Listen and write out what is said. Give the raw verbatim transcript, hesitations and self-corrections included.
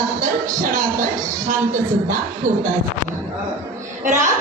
तर क्षणातच शांत सुद्धा होत असतो. राग.